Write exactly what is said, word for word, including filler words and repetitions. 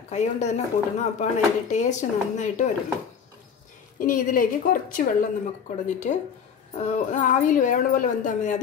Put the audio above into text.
കൈ കൊണ്ട് തന്നെ കൂട്ടണം, അപ്പോഴാണ് അതിന്റെ ടേസ്റ്റ് നന്നായിട്ട് വരുന്നത്. ഇനി ഇതിലേക്ക് കുറച്ച് വെള്ളം നമുക്ക് കുടഞ്ഞിട്ട് ആവിയിൽ വേവണ പോലെ വെന്താൽ മതി.